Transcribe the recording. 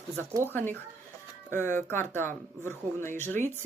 закоханих, карта Верховної Жриці.